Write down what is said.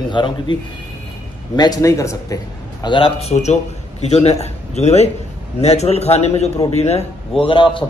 खा रहा हूँ क्योंकि मैच नहीं कर सकते। अगर आप सोचो कि जो भाई नेचुरल खाने में जो प्रोटीन है वो अगर आप।